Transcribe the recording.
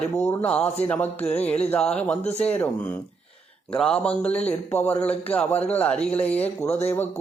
பரிபூர்ண ஆசி நமக்கு எளிதாக வந்து சேரும். கிராமங்களில் இருப்பவர்களுக்கு அவர்கள் அருகிலேயே குலதெய்வ